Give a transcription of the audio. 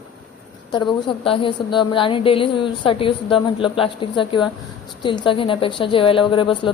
तर बघू शकता हे सुद्धा आणि डेली यूजसाठी सुद्धा म्हटलं प्लास्टिकचा किंवा स्टीलचा घेण्यापेक्षा जेवायला वगैरे बसलं.